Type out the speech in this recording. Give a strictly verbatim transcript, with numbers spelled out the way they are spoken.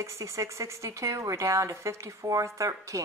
sixty-six sixty-two, we're down to fifty-four thirteen.